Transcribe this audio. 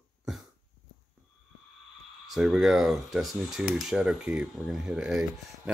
So here we go. Destiny 2 Shadowkeep. We're going to hit A. Now,